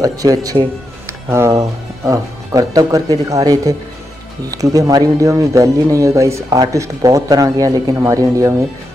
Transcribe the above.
अच्छे अच्छे करतब करके दिखा रहे थे, क्योंकि हमारी इंडिया में वैल्यू नहीं है गाइस। आर्टिस्ट बहुत तरह के हैं, लेकिन हमारी इंडिया में।